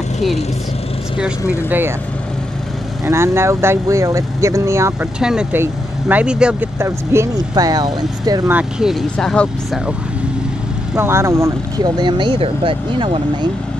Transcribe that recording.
Kitties. Scares me to death. And I know they will if given the opportunity. Maybe they'll get those guineafowl instead of my kitties. I hope so. Well, I don't want to kill them either, but you know what I mean.